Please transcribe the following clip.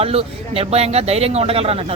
వాళ్ళు నిర్భయంగా ధైర్యంగా ఉండగలరు అంటున్నారు.